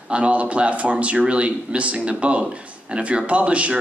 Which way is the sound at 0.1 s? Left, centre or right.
Right.